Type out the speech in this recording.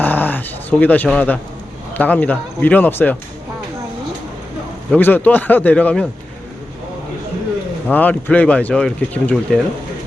속이 다 시원하다. 나갑니다. 미련 없어요. 여기서 또 하나 내려가면 리플레이 봐야죠. 이렇게 기분 좋을 땐.